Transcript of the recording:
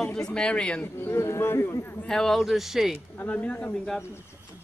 Old is Marion? Huyo ni Marion. How old is she? Ana miaka mingapi?